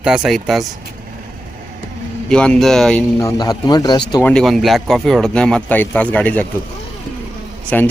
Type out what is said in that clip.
ತಾಸು 5 ತಾಸು. ಈ ಒಂದು ಇನ್ನೊಂದು 10 ಮಿನಿಟ್ ರೆಸ್ಟ್ ತೊಗೊಂಡು ಈಗ ಒಂದು ಬ್ಲ್ಯಾಕ್ ಕಾಫಿ ಹೊಡೆದ್ನೆ, ಮತ್ತೆ 5 ತಾಸು ಗಾಡಿ ಜಗ್ತದೆ ಸಂಜೆ.